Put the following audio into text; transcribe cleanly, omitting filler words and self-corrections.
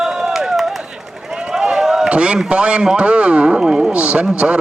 Gain point to Saint George.